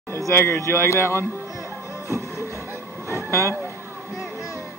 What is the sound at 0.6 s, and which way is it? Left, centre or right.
Speech, left.